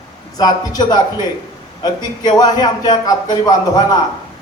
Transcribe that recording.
जातीचे दाखले अगदी केव्हाही आमच्या कातकरी बांधवांना.